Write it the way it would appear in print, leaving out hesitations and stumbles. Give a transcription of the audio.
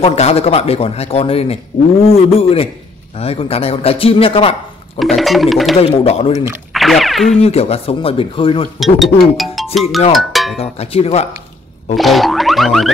Con cá rồi các bạn, đây còn hai con đây này. Ui bự này. Đấy, con cá này con cá chim nha các bạn. Con cá chim này có cái vây màu đỏ luôn đây này, đẹp cứ như kiểu cá sống ngoài biển khơi luôn. Xịn nhò. Đấy các bạn, cá chim đấy các bạn. Ok.